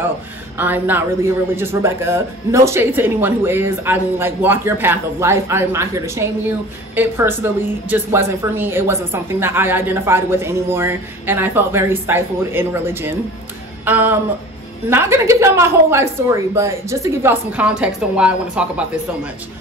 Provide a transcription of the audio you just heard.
I'm not really a religious Rebecca. No shade to anyone who is. I mean, like, walk your path of life. I am not here to shame you. It personally just wasn't for me. It wasn't something that I identified with anymore. And I felt very stifled in religion. Not gonna give y'all my whole life story, but just to give y'all some context on why I want to talk about this so much.